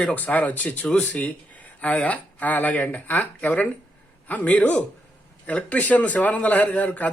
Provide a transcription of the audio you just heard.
మీరు ఒకసారి వచ్చి చూసి, అలాగే అండి, ఎవరండి, మీరు ఎలక్ట్రీషియన్ శివానంద లహరి గారు కాదు.